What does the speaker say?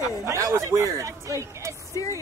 That was weird. Like, seriously.